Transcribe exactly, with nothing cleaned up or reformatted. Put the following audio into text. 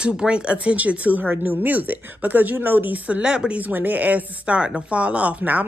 To bring attention to her new music. Because you know these celebrities, when their ass is starting to fall off. Now, I'm